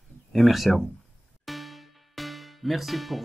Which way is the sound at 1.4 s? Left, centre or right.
Centre.